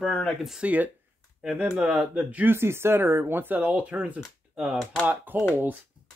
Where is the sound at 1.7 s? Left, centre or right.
Centre.